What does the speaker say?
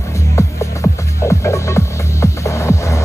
(no speech)